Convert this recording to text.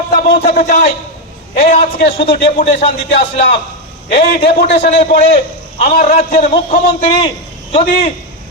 পৌঁছাতে চাই। এই আজকে শুধু ডেপুটেশন দিতে আসলাম। এই ডেপুটেশনের পরে আমার রাজ্যের মুখ্যমন্ত্রী যদি